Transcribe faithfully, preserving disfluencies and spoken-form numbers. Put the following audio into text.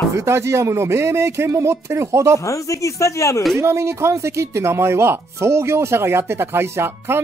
スタジアムの命名権も持ってるほど。関石スタジアム。ちなみに関石って名前は、創業者がやってた会社、関